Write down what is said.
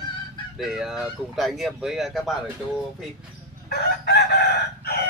Để cùng trải nghiệm với các bạn ở châu Phi.